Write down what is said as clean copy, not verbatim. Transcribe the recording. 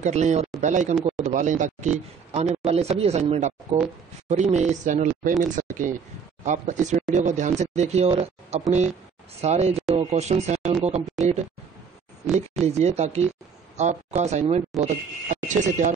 कर लें और बेल आइकन को दबा लें ताकि आने वाले सभी असाइनमेंट आपको फ्री में इस चैनल पे मिल सकें। आप इस वीडियो को ध्यान से देखिए और अपने सारे जो क्वेश्चंस हैं उनको कंप्लीट लिख लीजिए ताकि आपका असाइनमेंट बहुत अच्छे से तैयार।